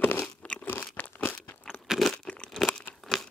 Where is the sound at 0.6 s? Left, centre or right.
Left.